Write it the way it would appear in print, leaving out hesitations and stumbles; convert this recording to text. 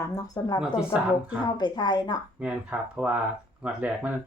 เนาะสำหรับต้นกระบอกที่เฮาไปไทยเนาะ แม่นครับ เพราะว่างวดแรกมัน